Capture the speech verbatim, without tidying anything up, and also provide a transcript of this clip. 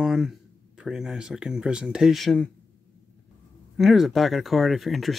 Pretty nice looking presentation. And here's the back of the card if you're interested.